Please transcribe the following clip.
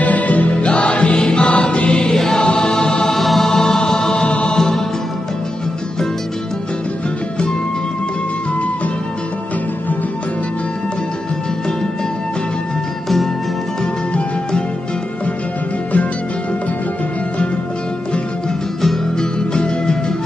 l'anima mia.